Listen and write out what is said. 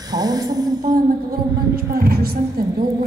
Call them something fun, like a little munch bunch or something. Go.